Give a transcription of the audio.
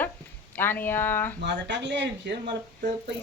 आणि माझं टाकले ऍडमिशन, मला फक्त पैसे.